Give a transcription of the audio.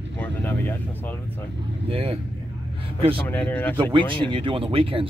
More of the navigational side of it. So Yeah. Because coming out here and the winching you do on the weekends.